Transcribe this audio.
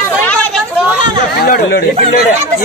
పిల్లోడే.